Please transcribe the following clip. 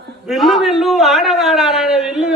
విల్లు విల్లు వాడవాడాలని విల్లు.